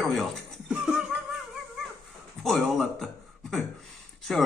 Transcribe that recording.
Royaltit. Voi olla, että se.